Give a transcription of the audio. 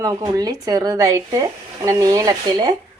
നമുക്ക് ഉള്ളി ചെറുതായിട്ട് ഇങ്ങനെ നീളത്തിൽ